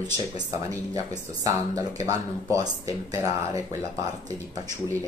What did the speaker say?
Questa vaniglia, questo sandalo che vanno un po' a stemperare quella parte di patchouli.